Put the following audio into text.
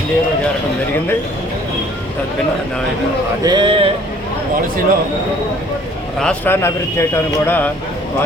ఎన్డీఏలో చేరడం జరిగింది. అదే పాలసీలో రాష్ట్రాన్ని అభివృద్ధి చేయడానికి కూడా.